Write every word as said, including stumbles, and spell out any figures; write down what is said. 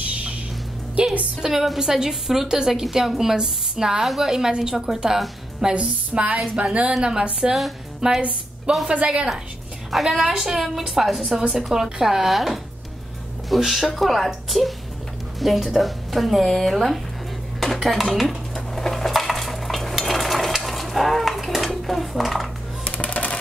E é isso. Também vai precisar de frutas, aqui tem algumas na água e mais a gente vai cortar mais, mais banana, maçã, mas vamos fazer a ganache. A ganache é muito fácil, é só você colocar o chocolate dentro da panela, picadinho. Ai, caiu tudo pra fora.